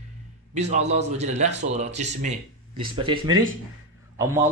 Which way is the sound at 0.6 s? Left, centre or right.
Right.